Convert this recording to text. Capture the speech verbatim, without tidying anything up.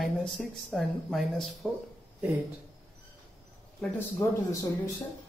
Minus six and minus four, eight. Let us go to the solution.